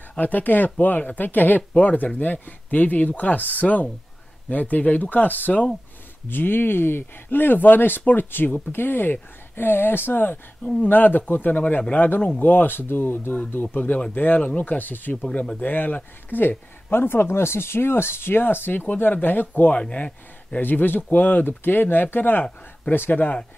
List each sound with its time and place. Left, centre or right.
0.2 s speech: left
6.2 s speech: left
15.3 s speech: left
15.6 s speech: left
19.8 s speech: left
20.6 s speech: left